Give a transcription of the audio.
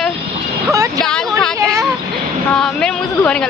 दाल खा के, हाँ मेरे मुंह से धुआं निकल।